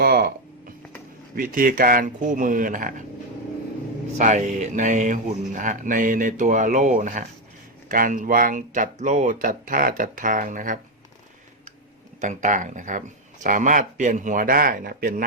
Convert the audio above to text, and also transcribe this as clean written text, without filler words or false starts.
ก็ วิธีการคู่มือนะฮะ ใส่ในหุ่นนะฮะในตัวโล่นะฮะ การวางจัดโล่จัดท่าจัดทางนะครับ ต่างๆนะครับ สามารถเปลี่ยนหัวได้นะเปลี่ยนหน้า